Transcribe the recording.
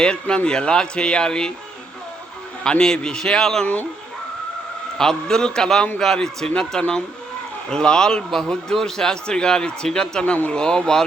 ప్రయత్నం ఎలా చేయాలి అనే విషయాలను అబ్దుల్ కలాం గారి చిన్నతనం, లాల్ బహదూర్ శాస్త్రి గారి చిన్నతనంలో వారు.